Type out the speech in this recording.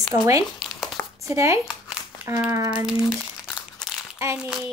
Go in today, and any.